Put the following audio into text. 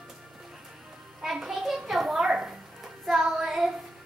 And take it to work. So if